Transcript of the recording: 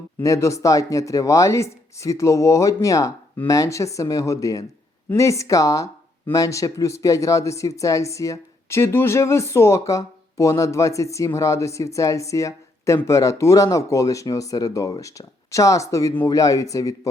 Недостатня тривалість світлового дня менше 7 годин. Низька менше плюс 5 градусів Цельсія, чи дуже висока понад 27 градусів Цельсія температура навколишнього середовища. Часто відмовляються від